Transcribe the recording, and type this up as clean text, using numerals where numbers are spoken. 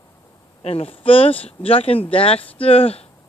And the first Jak and Daxter.